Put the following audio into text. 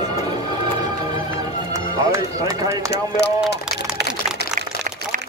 はい、再开枪标。